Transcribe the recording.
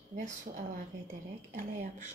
Və su əlavə edərək ələ yapışmayan.